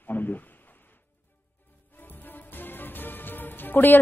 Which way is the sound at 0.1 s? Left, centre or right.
Left.